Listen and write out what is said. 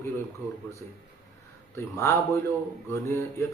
કર્યો એમ ખબર પડશે. તો એ મા બોલ્યો ગને એક.